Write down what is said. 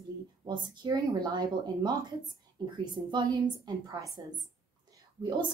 While securing reliable end markets, increasing volumes and prices. We also